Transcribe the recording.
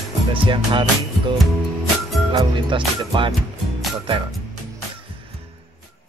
pada siang hari untuk lalu lintas di depan hotel.